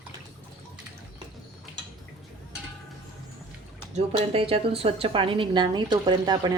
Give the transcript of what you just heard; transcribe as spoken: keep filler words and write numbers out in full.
जोपर्यंत याच्यातून स्वच्छ पाणी निघणार नाही तोपर्यंत आपण.